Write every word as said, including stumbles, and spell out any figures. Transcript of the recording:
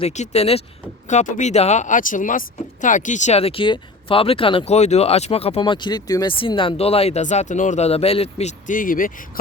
Kilitlenir. Kapı bir daha açılmaz. Ta ki içerideki fabrikanın koyduğu açma kapama kilit düğmesinden dolayı da zaten orada da belirtmiştiği gibi.